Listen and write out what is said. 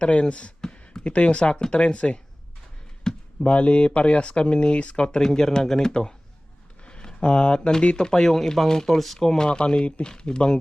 wrench. Ito yung socket wrench eh. Bali parehas kami ni Scout Ranger na ganito. At nandito pa yung ibang tools ko, mga kanipi, ibang